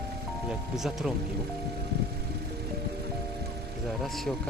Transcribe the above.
Jakby zatrąbił. Zaraz się okaże.